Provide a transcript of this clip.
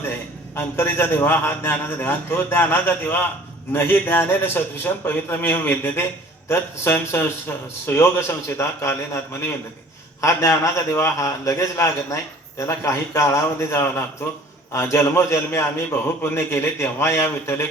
आहे. अंतरीचा दिवा हा ज्ञानाचा दिवा आणि तो ज्ञानाचा दिवा नाही ज्ञानेन सदृशम पवित्रमेव विद्यते तत् स्वयं सुयोग संसिता कालेन आत्मनि विद्यते. हा ज्ञानाचा दिवा हा लगेच लागत नाही, त्याला काही काळावधी जावा लागतो. जन्मोजन्मी आम्ही बहुपुण्य केले तेव्हा या विठ्ठल.